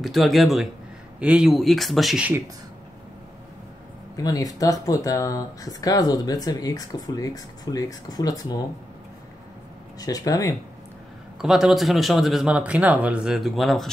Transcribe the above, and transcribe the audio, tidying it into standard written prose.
ביטוי אלגברי. A הוא x בשישית. אם אני אפתח פה את החזקה הזאת, בעצם x כפול x כפול x כפול עצמו 6 פעמים. כמובן אתם לא צריכים לרשום את זה בזמן הבחינה, אבל זה דוגמה להמחשה.